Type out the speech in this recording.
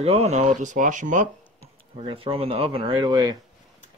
We go. Now we'll just wash them up. We're going to throw them in the oven right away.